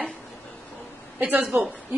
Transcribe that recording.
It does both.